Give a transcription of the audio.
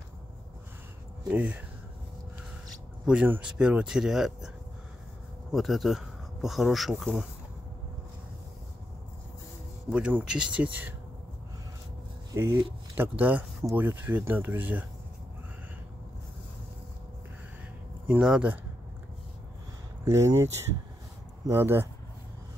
И будем сперва терять вот это по-хорошенькому. Будем чистить, и тогда будет видно, друзья. Не надо ленить, надо.